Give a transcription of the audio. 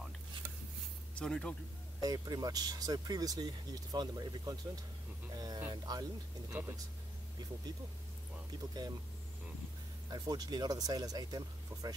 So when we talked, they pretty much, so previously you used to find them on every continent and island in the tropics before people. Wow. People came. Unfortunately, a lot of the sailors ate them for fresh.